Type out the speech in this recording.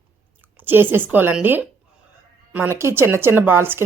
చేసేసుకోవాలండి. మనకి చిన్న చిన్న బాల్స్.